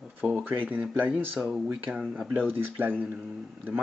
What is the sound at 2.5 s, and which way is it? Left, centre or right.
Speech, right.